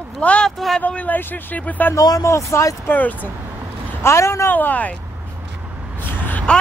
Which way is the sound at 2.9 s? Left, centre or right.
Left.